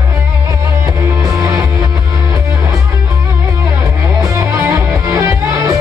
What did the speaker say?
(no speech)